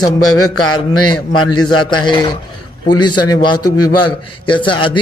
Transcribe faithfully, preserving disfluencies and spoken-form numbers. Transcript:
संभाव्य कारणे मानली जात आहे. पोलीस आणि वाहतूक विभाग याचा अधिक.